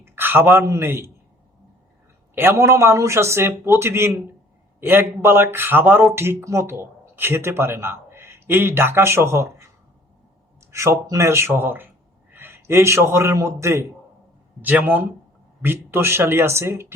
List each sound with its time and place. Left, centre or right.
0.0 s a sound: right
0.8 s a man's voice: right
2.3 s a man's voice: right
10.7 s speech: right
11.3 s a man's voice: right
14.6 s a man's voice: right